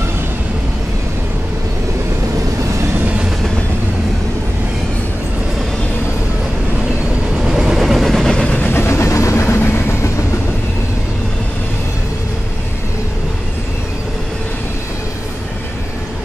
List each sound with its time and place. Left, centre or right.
7.3 s train: centre
8.5 s vehicle: left
8.8 s vehicle: left
9.6 s train: left